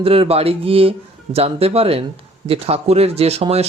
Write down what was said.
বাড়ি গিয়ে জানতে পারেন যে ঠাকুরের যে সময়।